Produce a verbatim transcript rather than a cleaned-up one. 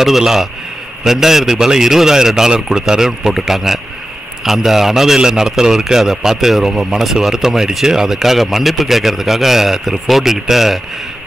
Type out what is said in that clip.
தவறுதலாக ரெண்டாயிரத்துக்கு பதிலாக இருபதாயிரம் டாலர் கொடுத்தாருன்னு போட்டுட்டாங்க. அந்த அனாதையில் நடத்துகிறவருக்கு அதை பார்த்து ரொம்ப மனசு வருத்தமாயிடுச்சு. அதுக்காக மன்னிப்பு கேட்கறதுக்காக திரு ஃபோர்டுக்கிட்ட.